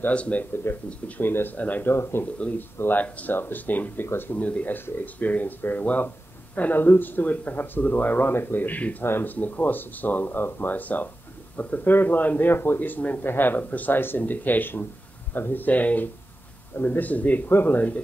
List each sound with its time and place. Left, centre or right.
0.0 s a man's voice: centre
2.3 s a man's voice: centre
4.4 s a man's voice: centre